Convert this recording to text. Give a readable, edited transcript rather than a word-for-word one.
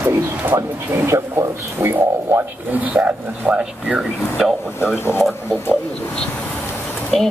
Face climate change up close. We all watched in sadness last year as you dealt with those remarkable blazes. And